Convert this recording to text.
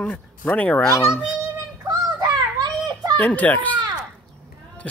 Running around. It'll be even colder. What are you talking Intex. about?